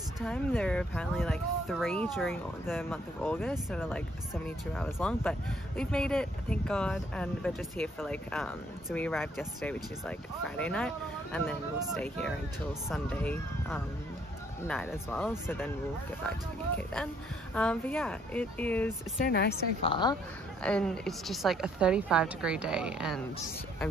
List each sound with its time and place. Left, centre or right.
0.2 s speech: centre
19.2 s a woman's voice: left
19.8 s speech: centre
20.6 s speech: centre